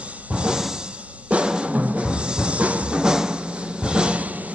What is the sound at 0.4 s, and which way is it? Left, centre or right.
Music, centre.